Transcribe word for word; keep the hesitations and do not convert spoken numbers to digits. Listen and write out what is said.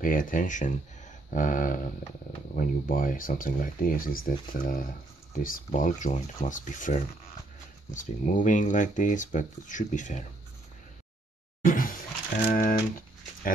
Pay attention uh, when you buy something like this is that uh, this ball joint must be firm, must be moving like this, but it should be firm. And